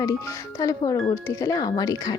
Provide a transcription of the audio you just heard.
পারি, তাহলে পরবর্তীকালে আমারই।